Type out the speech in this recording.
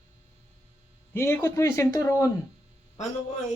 Iikot mo yung sinturon. Paano ko nga?